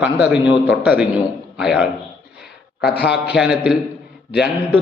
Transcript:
കണ്ടറിഞ്ഞു, തൊട്ടറിഞ്ഞു അയാൾ. കഥാഖ്യാനത്തിൽ രണ്ടു